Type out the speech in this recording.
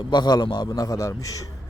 Bakalım abi ne kadarmış.